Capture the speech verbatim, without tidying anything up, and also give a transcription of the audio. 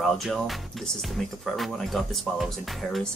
Brow gel. This is the Makeup Forever one. I got this while I was in Paris.